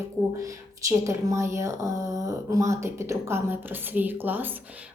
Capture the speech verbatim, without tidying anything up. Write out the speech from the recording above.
Яку вчитель має е, мати під руками про свій клас.